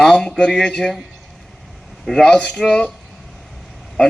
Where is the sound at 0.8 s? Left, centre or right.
Centre.